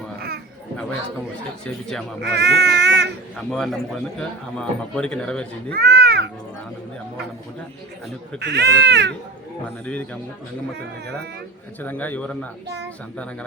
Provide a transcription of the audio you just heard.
అభయహస్తం చేపించాము అమ్మవారికి. అమ్మవారిని నమ్ముకునేందుకు మా కోరిక నెరవేర్చింది. మాకు ఆనందం ఉంది. అమ్మవారిని నమ్ముకుంటే అన్ని కోరికలు నెరవేరుతుంది. మా నడివీధి గంగమ్మ తల్లి దగ్గర ఖచ్చితంగా ఎవరన్నా సంతానం.